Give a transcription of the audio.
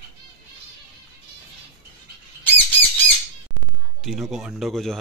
तीनों को अंडों को जो है।